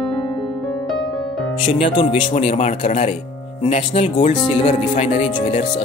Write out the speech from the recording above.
शून्यातून विश्व निर्माण करणारे national gold silver refinery jewellers.